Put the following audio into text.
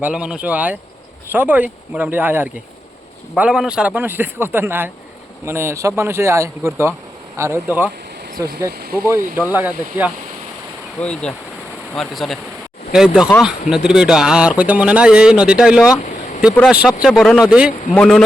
ভালো মানুষও আয়, সবই মোটামুটি আয় আর কি। ভালো মানুষ খারাপ মানুষ এটা কথা নাই, মানে সব মানুষই আয় ঘুরতো। আর ওই দেখো সুইচ গেট, খুবই ডর লাগে দেখিয়া। ওই যে আমার পিছনে এই দেখো নদীর ভিউটা। আর কইতে মনে নাই, এই নদীটা হইলো ত্রিপুরার সবচেয়ে বড় নদী মনু।